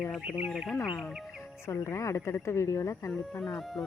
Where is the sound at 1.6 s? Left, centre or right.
Left.